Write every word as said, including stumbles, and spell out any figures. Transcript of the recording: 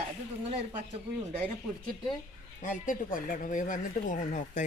അത് തിന്നണ ഒരു പച്ചപ്പുഴുണ്ട്, അതിനെ പിടിച്ചിട്ട് നിലത്തിട്ട് കൊല്ലണം. വന്നിട്ട് നോക്കാം.